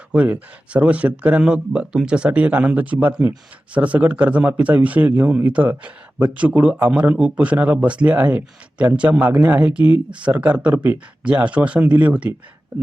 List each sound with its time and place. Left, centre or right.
0.1 s speech: centre